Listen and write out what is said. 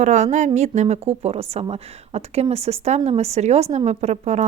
Не мідними купоросами, а такими системними, серйозними препаратами.